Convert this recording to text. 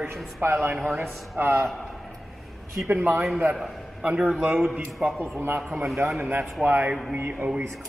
Spyline harness. Keep in mind that under load, these buckles will not come undone, and that's why we always